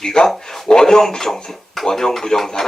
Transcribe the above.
우리가 원형 부정사.